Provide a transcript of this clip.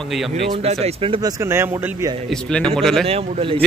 मंगाई हमने। Hero Honda का स्प्लेंडर प्लस का नया मॉडल भी आया है। स्प्लेंडर मॉडल है, नया मॉडल है।